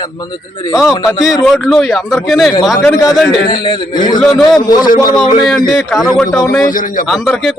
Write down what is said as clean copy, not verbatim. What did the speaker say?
ప్రతి రోడ్లు అందరికీ, మాకని కాదండి, ఊళ్ళోనూ మూలపొలం ఉన్నాయండి, కాలగొట్ట ఉన్నాయి, అందరికీ.